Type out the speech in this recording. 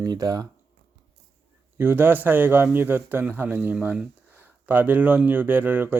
유다 사회가 믿었던 하느님은 바빌론 유배를